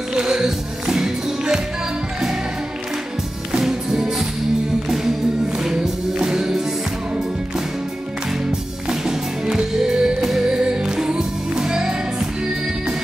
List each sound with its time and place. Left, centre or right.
0.1 s music: centre
3.6 s music: centre
8.8 s music: centre